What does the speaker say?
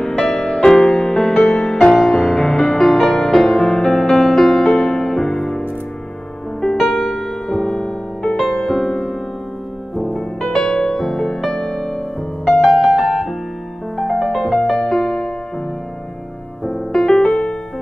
(no speech)